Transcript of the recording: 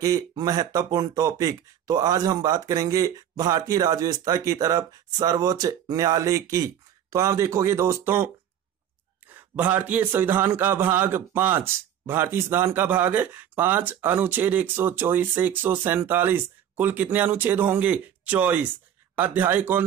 के महत्वपूर्ण टॉपिक। तो आज हम बात करेंगे भारतीय राज्य व्यवस्था की तरफ सर्वोच्च न्यायालय की। तो आप देखोगे दोस्तों, भारतीय संविधान का भाग 5, भारतीय संविधान का भाग 5 अनुच्छेद 124 से 147, कुल कितने अनुच्छेद होंगे? 24। अध्याय कौन